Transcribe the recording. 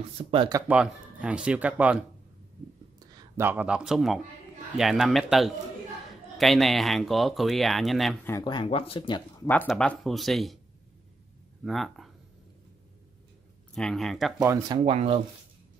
Super carbon, hàng siêu carbon, đọt là đọt số 1, dài 5m4. Cây này hàng của Korea nha anh em, hàng của Hàn Quốc xuất Nhật, bát là bát Fuji. Đó. Hàng carbon sáng quăng luôn.